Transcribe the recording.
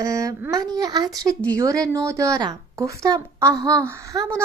من یه عطر دیور نو دارم. گفتم آها، همون.